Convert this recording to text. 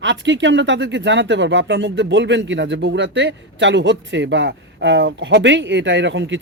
আজকে কি আমরা তাদেরকে জানাতে পারবো, আপনার মুখ দিয়ে বলবেন কিনা যে বগুড়াতে চালু হচ্ছে বা হবেই এটা, এরকম কিছু?